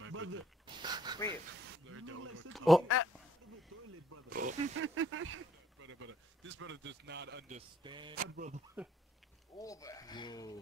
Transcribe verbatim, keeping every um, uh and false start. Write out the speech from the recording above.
Brother. Wait. Oh. Uh. Brother, brother, this brother does not understand. Brother. Whoa.